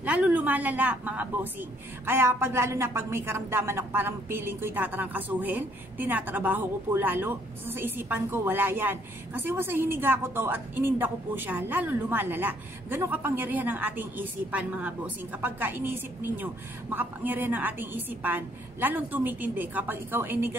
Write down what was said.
Lalo lumalala, mga bossing. Kaya pag lalo na pag may karamdaman ako, parang feeling ko itatarangkasuhin, tinatrabaho ko po lalo. Sa isipan ko, wala yan. Kasi wasa hiniga ko to at ininda ko po siya, lalo lumalala. Ganun kapangyarihan ng ating isipan, mga bossing. Kapag ka inisip ninyo, makapangyarihan ng ating isipan, lalong tumitindi kapag ikaw ay